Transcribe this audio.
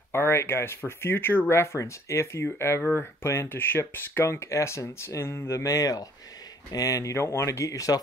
Alright guys, for future reference, if you ever plan to ship skunk essence in the mail and you don't want to get yourself